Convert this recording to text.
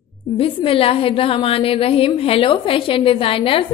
बिस्मिल्लाहिर्रहमानिर्रहीम। Hello fashion designers,